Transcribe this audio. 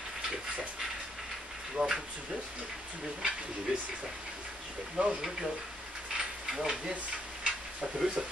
C'est ça. Bon, faut que tu visses, là, faut que tu dévisses. Tu dévisses, c'est ça. C'est ça que je fais. Non, je veux que. Non, visse. Ah, tu veux que ça?